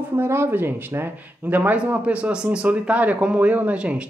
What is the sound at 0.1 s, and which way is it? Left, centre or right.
Speech, right.